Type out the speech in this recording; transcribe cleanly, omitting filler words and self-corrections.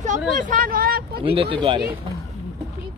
Unde te doare?